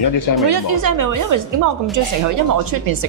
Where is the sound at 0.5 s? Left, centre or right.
Right.